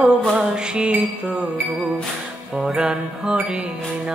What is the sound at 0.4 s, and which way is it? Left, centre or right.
Music, centre.